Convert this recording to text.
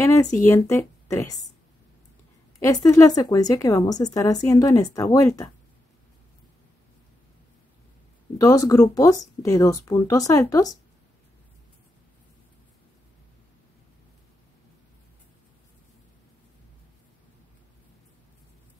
En el siguiente 3. Esta es la secuencia que vamos a estar haciendo en esta vuelta. Dos grupos de 2 puntos altos.